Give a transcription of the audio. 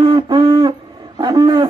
अपने।